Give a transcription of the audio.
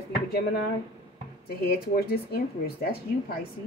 Libra, Gemini, to head towards this Empress. That's you, Pisces.